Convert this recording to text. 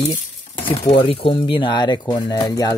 Si può ricombinare con gli altri.